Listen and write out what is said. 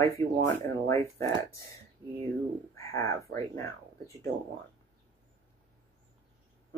Life you want and a life that you have right now that you don't want.